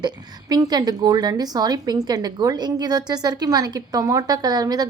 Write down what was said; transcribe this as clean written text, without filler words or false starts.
Pink and gold అండి, sorry, pink and gold. ఇంక ఇది వచ్చేసరికి మనకి టొమాటో కలర్ మీద.